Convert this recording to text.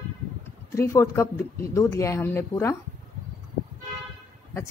3/4 cup दूध लिया है हमने पूरा। अच्छे।